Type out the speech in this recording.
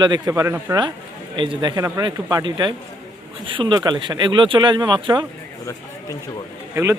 দেখতে পারেন আপনারা, এই যে দেখেন আপনারা একটু পার্টি টাইপ, খুব সুন্দর কালেকশন। এগুলো চলে আসবে মাত্র 300 করে। এগুলো।